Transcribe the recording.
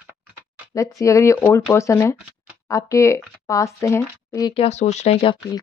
Let's see, अगर ये old person है, आपके पास से हैं, तो ये क्या सोच रहे हैं, क्या फील।